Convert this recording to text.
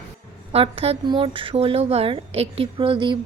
অর্থাৎ মোট 16 বার একটি প্রদীপ।